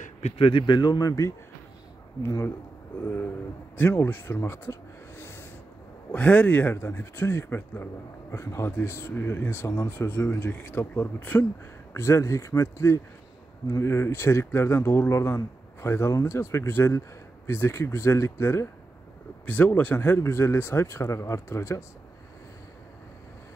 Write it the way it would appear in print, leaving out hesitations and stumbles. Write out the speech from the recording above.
Bitmediği belli olmayan bir din oluşturmaktır. Her yerden, bütün hikmetlerden, bakın hadis, insanların sözü, önceki kitaplar, bütün güzel hikmetli içeriklerden, doğrulardan faydalanacağız ve güzel bizdeki güzellikleri, bize ulaşan her güzelliğe sahip çıkarak arttıracağız.